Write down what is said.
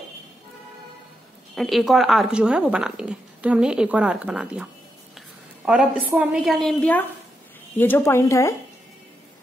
And एक और arc जो है वो बना देंगे। तो हमने एक और आर्क बना दिया और अब इसको हमने क्या नेम दिया, ये जो पॉइंट है।